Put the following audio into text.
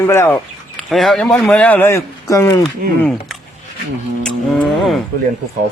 ไปแล้วนี่ครับยังบ่เหมือนแล้วเลยเครื่องหนึง ทุเรียนภูเขา